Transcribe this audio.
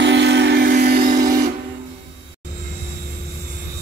(no speech)